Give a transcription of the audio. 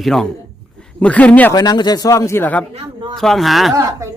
พี่น้อง เมื่อคืนเมียข่อยนั่งก็ใช้ซ่องสิล่ะครับซ่องหา ไป